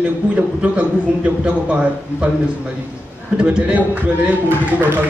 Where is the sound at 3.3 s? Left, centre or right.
Centre.